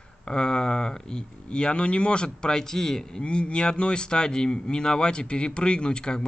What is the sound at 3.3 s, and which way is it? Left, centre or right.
Speech, left.